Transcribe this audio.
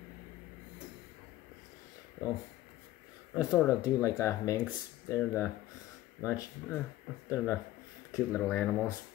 So I sort of do like minks. They're the cute little animals.